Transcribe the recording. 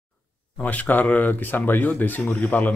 नमस्कार किसान भाइयों, देसी मुर्गी पालन।